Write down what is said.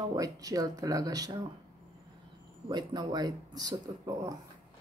White gel talaga siya. White na white. So, totoo.